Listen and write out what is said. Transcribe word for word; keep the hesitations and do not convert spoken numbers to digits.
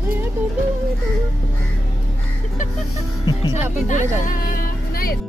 चला, आपण पुढे जाऊ.